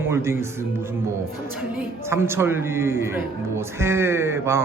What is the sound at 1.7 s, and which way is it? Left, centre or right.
A woman's voice, centre.